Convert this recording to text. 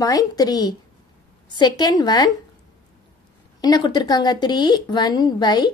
3. Second one என்ன கொடுத்துருக்காங்க? 3 1 by.